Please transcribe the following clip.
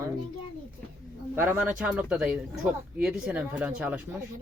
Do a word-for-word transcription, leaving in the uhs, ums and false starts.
Karaman'ın Çamlık'ta da çok yedi sene falan çalışmış.